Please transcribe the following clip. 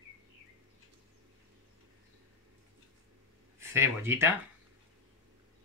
Cebollita.